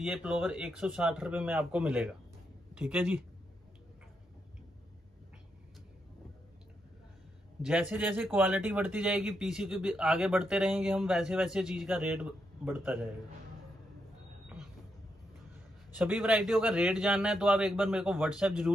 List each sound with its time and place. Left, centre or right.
0.0 s speech: centre
7.6 s speech: centre
16.0 s speech: centre